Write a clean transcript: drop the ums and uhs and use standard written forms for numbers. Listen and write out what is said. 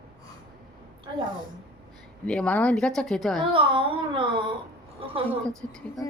মাঝে মাঝে লিকার চা খেতে হয়। না। ঠিক আছে, ঠিক আছে।